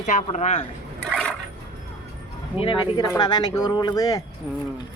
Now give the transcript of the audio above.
சாப்பிட்றான். மீனை வெடிக்கிறக்கூடாதான் இன்னைக்கு ஒரு பொழுது. ம்.